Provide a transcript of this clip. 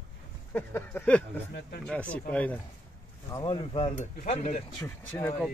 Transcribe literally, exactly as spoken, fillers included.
Kısmetten çıktı o, tamam. Nasip aynen. Ama lüferdi. Lüfer miydi? Çinekop.